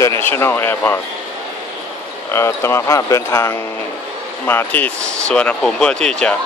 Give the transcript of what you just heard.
International Airport อาตมาภาพเดินทาง มาที่สุวรรณภูมิเพื่อที่จะ